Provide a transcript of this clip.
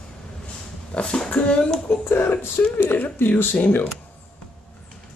Tá ficando com cara de cerveja Pilsen, hein, meu?